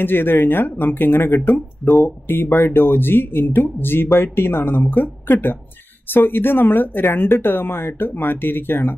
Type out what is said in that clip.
ചെയ്ത് കഴിഞ്ഞാൽ നമുക്ക് എങ്ങനെ കിട്ടും? Dou T by dou g into g by T എന്നാണ് നമുക്ക് കിട്ടുക. സോ ഇത് നമ്മൾ രണ്ട് ടേമായിട്ട് മാറ്റിയിരിക്കുകയാണ്.